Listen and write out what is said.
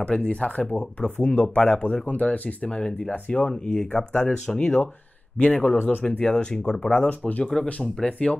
Aprendizaje profundo para poder controlar el sistema de ventilación y captar el sonido. Viene con los dos ventiladores incorporados, pues yo creo que es un precio.